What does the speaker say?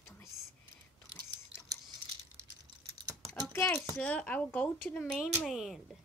Thomas, Thomas, Thomas. Okay, sir, I will go to the mainland.